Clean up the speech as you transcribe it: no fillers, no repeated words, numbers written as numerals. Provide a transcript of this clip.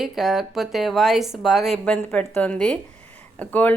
కాకపోతే వాయిస్ బాగా ఇబ్బంది పెడుతోంది, కోల్డ్.